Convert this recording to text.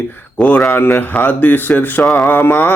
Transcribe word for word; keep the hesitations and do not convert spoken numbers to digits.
কোরআন হাদিসের সমা।